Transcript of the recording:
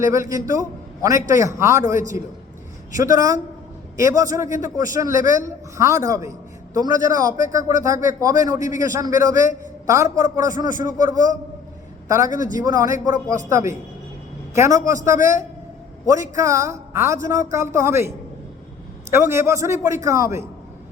Level কিন্তু অনেকটাই hard হয়েছিল। সুতরাং এবছরও কিন্তু question level hard হবে। তোমরা যারা অপেক্ষা করে থাকবে কবে নোটিফিকেশান বেরোবে, তারপর পড়াশোনা শুরু করব, তারা কিন্তু জীবনে অনেক বড় পস্তাবে। কেন পস্তাবে? পরীক্ষা আজ নাও কাল তো হবেই এবং এবছরই পরীক্ষা হবে।